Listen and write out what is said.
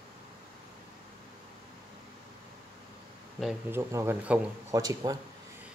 Đây, ví dụ nó gần không, khó chỉnh quá.